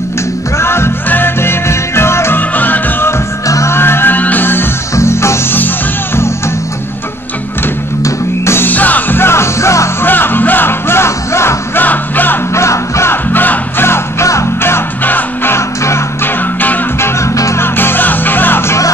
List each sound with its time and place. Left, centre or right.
0.6 s music: left
2.5 s music: left
3.4 s music: left
3.7 s music: left
4.9 s music: left
8.0 s music: left
8.6 s music: left
9.2 s music: left
10.0 s music: left
11.8 s music: left
12.5 s music: left
13.1 s music: left
15.5 s music: left
17.6 s music: left